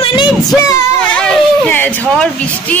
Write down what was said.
হ্যাঁ, ঝড় বৃষ্টি।